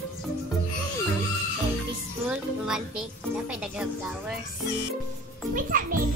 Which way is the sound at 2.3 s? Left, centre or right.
Centre.